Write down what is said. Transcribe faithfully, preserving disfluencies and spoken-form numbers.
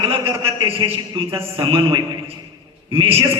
चांगलं करतात त्याच्याशी तुमचा समन्वय पाहिजे. मेसेज.